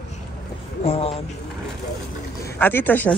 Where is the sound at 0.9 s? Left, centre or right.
Left.